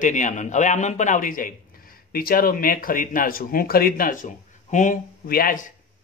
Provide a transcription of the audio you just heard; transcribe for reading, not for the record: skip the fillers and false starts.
તેની આમનોંધ. હવે આમનોંધ પણ આવડી જાય. વિચારો, મેં ખરીદનાર છું, હું ખરીદનાર છું, હું વ્યાજ.